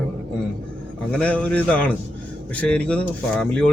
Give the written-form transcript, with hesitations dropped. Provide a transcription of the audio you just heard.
അങ്ങനെ ഒരു ഇതാണ്. പക്ഷേ എനിക്കൊന്ന് ഫാമിലി.